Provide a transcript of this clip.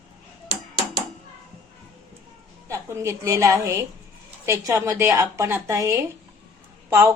टाकून घेतलेला आहे. त्याच्यामध्ये आपण आता हे पाव.